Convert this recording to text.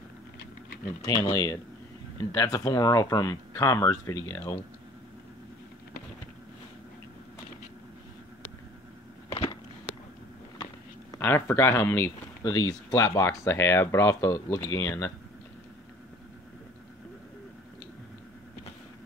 And tan lid. And that's a former from Commerce video. I forgot how many of these flat boxes I have, but I'll have to look again.